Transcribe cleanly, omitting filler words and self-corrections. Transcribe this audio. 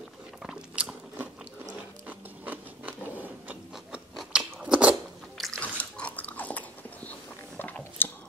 (no speech)